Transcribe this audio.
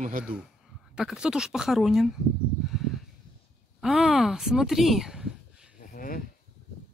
Году. Так, а кто тут уж похоронен? А, смотри. Ага.